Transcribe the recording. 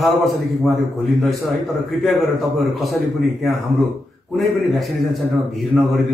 18 वर्षदेखि उहाँको खोलिँदैछ है। तर कृपया गरेर तपाईँहरू कसैले पनि त्यहाँ हाम्रो कुनै पनि भ्याक्सिनेसन सेन्टरमा भिड नगरिदिनु।